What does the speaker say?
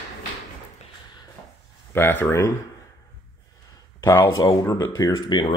Bathroom. Tiles older, but appears to be in